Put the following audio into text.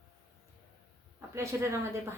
आपल्या शरीरामध्ये.